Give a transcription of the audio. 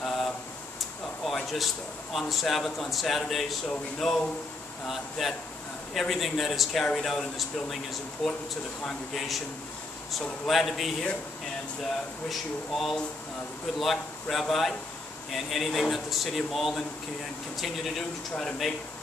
Or just on the Sabbath on Saturday. So we know that everything that is carried out in this building is important to the congregation. So we're glad to be here and wish you all the good luck, Rabbi, and anything that the city of Malden can continue to do to try to make